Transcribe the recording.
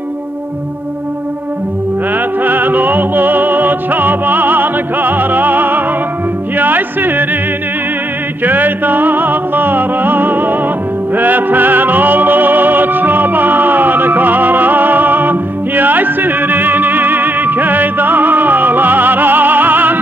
Vətən oğlu çoban qara, yay sürünü göy dağlara. Vətən oğlu çoban qara, yay sürünü göy dağlara.